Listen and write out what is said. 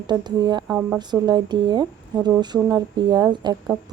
ধুয়ে আবার চুলায় দিয়ে রসুন আর পেঁয়াজ 1 কাপ।